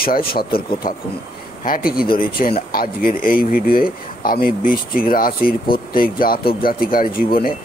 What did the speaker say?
সতর্ক থাকুন। হ্যাঁ, ঠিকই ধরেছেন। আজকের এই ভিডিওয়ে আমি বৃশ্চিক রাশির প্রত্যেক জাতক জাতিকার জীবনে।